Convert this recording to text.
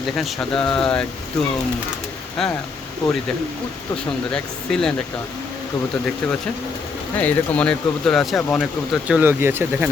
দেখেন সাদা একদম, হ্যাঁ পরি, দেখেন কত সুন্দর এক্সিলেন্ট একটা কবুতর দেখতে পাচ্ছেন। হ্যাঁ, এরকম অনেক কবুতর আছে, আবার অনেক কবুতর চলেও গিয়েছে। দেখেন।